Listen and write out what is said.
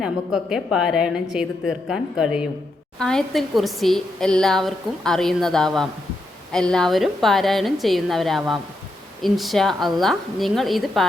നമുക്കൊക്കെ പാരായണം ചെയ്ത് തീർക്കാൻ കഴിയും. ആയത്തുൽ കുർസി എല്ലാവർക്കും അറിയുന്നതാവാം, എല്ലാവരും പാരായണം ചെയ്യുന്നവരാവാം. ഇൻഷാ അള്ളാഹ് നിങ്ങൾ ഇത്.